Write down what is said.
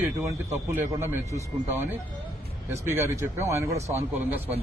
ఎటువంటి తప్పు లేకుండా మేము చూసుకుంటామని ఎస్పీ గారికి చెప్పాం. ఆయన కూడా సానుకూలంగా స్పందించారు.